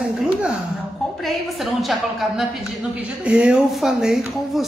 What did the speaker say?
Do lugar. Não comprei, você não tinha colocado no pedido? Eu falei com você.